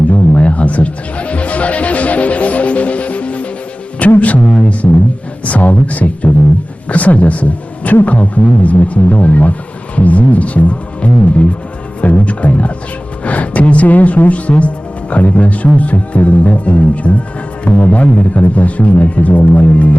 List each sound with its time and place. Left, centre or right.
0.3 s music: left
4.8 s music: left
5.5 s speech: left